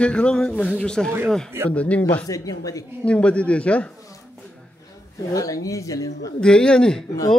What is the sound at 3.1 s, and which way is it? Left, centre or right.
Speech, centre.